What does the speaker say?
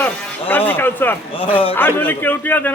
কাজী culture. আমি বলি কেউ টিয়া দেন।